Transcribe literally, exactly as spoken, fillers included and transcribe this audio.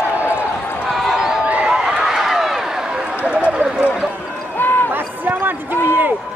Kwasia ma tete wo yie.